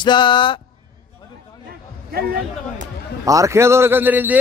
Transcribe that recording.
Arkaya doğru gönderildi.